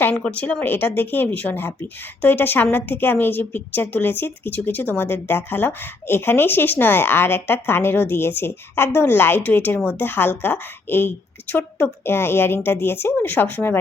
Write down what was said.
Shine করছিল, আমার এটা দেখেই ভীষণ হ্যাপি। তো এটা সামনের থেকে আমি এই যে পিকচার তুলেছি, কিছু কিছু তোমাদের দেখালাম। এখানেই শেষ নয়, আর একটা কানেরও দিয়েছে, একদম লাইট ওয়েটের মধ্যে হালকা এই ছোট্ট ইয়ারিংটা দিয়েছে, মানে সবসময়।